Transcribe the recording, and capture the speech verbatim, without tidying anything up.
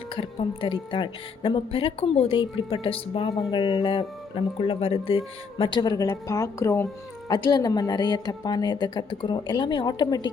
கர்ப்பம் தரித்தாள். நம்ம பிறக்கும் போதே இப்படிப்பட்ட சுபாவங்களில் நமக்குள்ளே வருது. மற்றவர்களை பார்க்குறோம், அதில் நம்ம நிறைய தப்பான இதை கற்றுக்குறோம். எல்லாமே ஆட்டோமேட்டிக்.